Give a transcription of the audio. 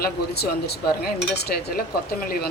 நல்லா கொதிச்சு வந்துருச்சு பாருங்கள். இந்த ஸ்டேஜில் கொத்தமல்லி.